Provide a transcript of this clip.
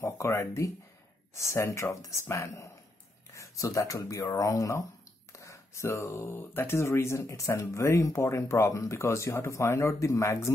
occur at the center of the span. So that will be wrong now. So that is the reason it's a very important problem, because you have to find out the maximum.